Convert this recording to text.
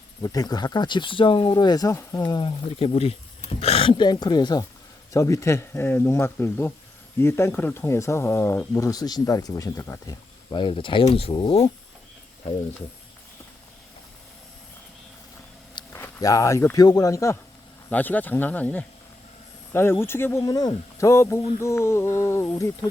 물탱크 아까 집수정으로 해서 이렇게 물이 큰 탱크로 해서 저 밑에 농막들도 이 탱크를 통해서 물을 쓰신다 이렇게 보시면 될 것 같아요. 말 그대로 자연수, 자연수. 야, 이거 비 오고 나니까 날씨가 장난 아니네. 그 다음에 우측에 보면은 저 부분도 우리 토지.